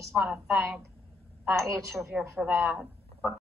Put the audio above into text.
Just want to thank each of you for that.